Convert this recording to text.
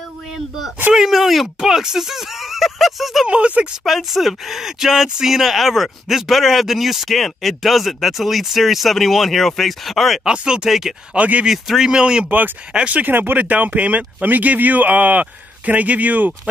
Million bucks. 3 million bucks. This is the most expensive John Cena ever. This better have the new scan. It doesn't. That's Elite Series 71, HeroFigs. All right, I'll still take it. I'll give you 3 million bucks. Actually, can I put a down payment? Let me give you, can I give you,